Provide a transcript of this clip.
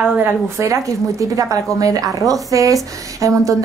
De la Albufera, que es muy típica para comer arroces, hay un montón de